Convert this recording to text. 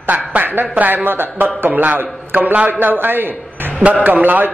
តបៈហ្នឹងប្រែមកតែដុតកំឡោច កំឡោចនៅអី? ដុតកំឡោច។